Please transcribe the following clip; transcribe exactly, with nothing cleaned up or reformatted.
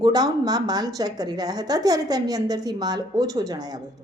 ગોડાઉનમાં માલ ચેક કરી રહ્યા હતા, ત્યારે તેમની અંદરથી માલ ઓછો જણાઈ આવ્યો હતો.